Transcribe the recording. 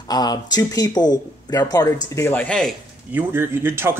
Two people that are part of, they like, hey, you're talking.